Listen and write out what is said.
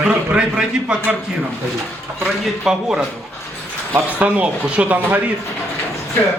Пройти по квартирам, проедь по городу, обстановку, что там горит.